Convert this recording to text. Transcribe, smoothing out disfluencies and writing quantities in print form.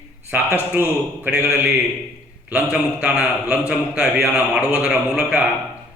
ಸಾಕಷ್ಟು ಕಡೆಗಳಲ್ಲಿ ಲಂಚ ಮುಕ್ತ ಅಭಿಯಾನ ಮಾಡುವುದರ ಮೂಲಕ.